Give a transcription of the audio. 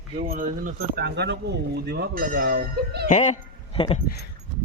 नुसतं टांगा नको, दिमाग लगाव. हे.